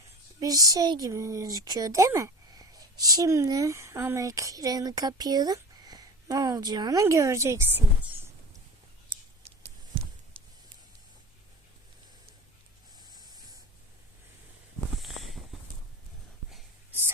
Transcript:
Bir şey gibi gözüküyor, değil mi? Şimdi ama ekranı kapayalım. Ne olacağını göreceksiniz.